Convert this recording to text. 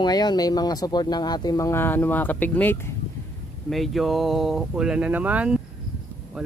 Ngayon may mga support ng ating mga kapigmate. Medyo ulan na naman.